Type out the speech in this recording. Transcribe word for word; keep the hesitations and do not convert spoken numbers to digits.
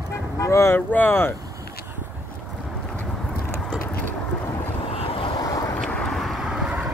Right, right.